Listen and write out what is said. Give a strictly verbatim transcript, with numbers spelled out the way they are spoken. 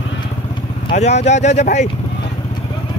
आ जाओ आ जाओ आ जाओ भाई।